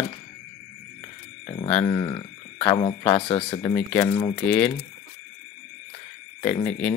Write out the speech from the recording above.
Dengan kamuflase sedemikian mungkin. Teknik ini.